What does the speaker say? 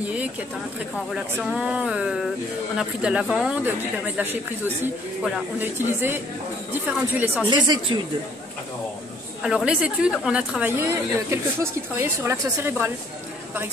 Qui est un très grand relaxant. On a pris de la lavande qui permet de lâcher prise aussi. Voilà, on a utilisé différentes huiles essentielles. Les études. Alors les études, on a travaillé quelque chose qui travaillait sur l'axe cérébral. Par